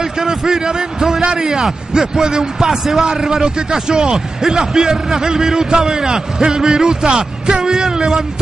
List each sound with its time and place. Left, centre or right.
0.2 s a man's voice: right